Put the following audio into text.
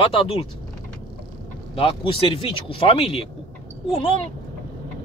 Adult, da? Cu servici, cu familie, cu un om.